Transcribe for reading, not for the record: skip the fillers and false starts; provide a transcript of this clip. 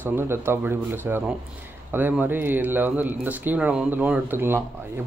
வந்து death of பெனிஃபிட்டில் சேரும். அதே மாதிரி இதில் வந்து இந்த ஸ்கீமில் நம்ம வந்து லோன் எடுத்துக்கலாம்.